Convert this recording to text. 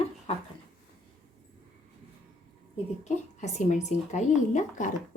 ಹಾಕೋಣ. ಇದಕ್ಕೆ ಹಸಿಮೆಣಸಿನ್ಕಾಯಿ ಇಲ್ಲ ಖಾರದ.